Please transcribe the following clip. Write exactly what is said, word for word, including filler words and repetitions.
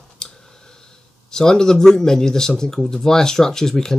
So under the root menu, there's something called the via structures. We can